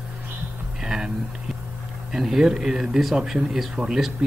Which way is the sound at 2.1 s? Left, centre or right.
Centre.